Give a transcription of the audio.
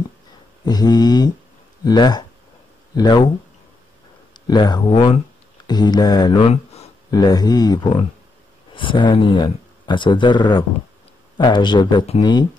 هي، له، لو، لهو، هلال، لهيب. ثانيا أتدرب. أعجبتني.